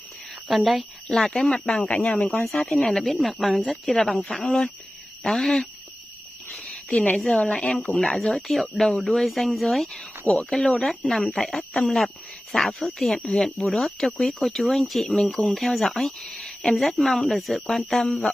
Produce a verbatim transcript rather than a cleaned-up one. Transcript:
Còn đây là cái mặt bằng, cả nhà mình quan sát thế này là biết mặt bằng rất chi là bằng phẳng luôn. Đó ha. Thì nãy giờ là em cũng đã giới thiệu đầu đuôi ranh giới của cái lô đất nằm tại ấp Tân Lập, xã Phước Thiện, huyện Bù Đốp cho quý cô chú anh chị mình cùng theo dõi. Em rất mong được sự quan tâm và